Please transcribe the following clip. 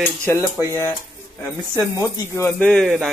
செல்ல பையன் மிஸ்டர் மோத்திக்கு வந்து.